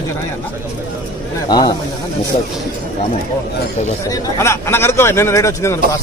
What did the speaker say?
అన్న అన్న కనుక్కో, నేను రేట్ వచ్చింది.